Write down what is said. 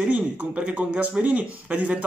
Perché con Gasperini è diventato